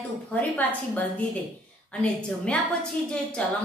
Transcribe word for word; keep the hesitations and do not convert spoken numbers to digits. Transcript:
તું ફરી પાછી બાંધી દે અને જમ્યા પછી જે ચલમ.